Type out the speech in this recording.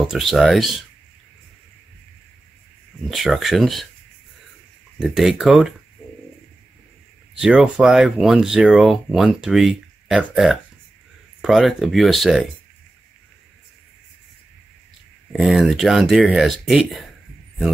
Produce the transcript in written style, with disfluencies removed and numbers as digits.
Filter size, instructions, the date code 051013FF, product of USA. And the John Deere has 8.